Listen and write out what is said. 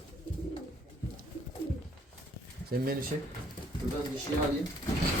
Sen beni çek. Şuradan dişiyi alayım.